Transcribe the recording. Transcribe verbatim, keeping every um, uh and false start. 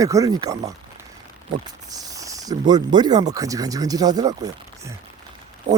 그러니까 막, 막 뭐, 머리가 막 건질건질건질 하더라고요. 예.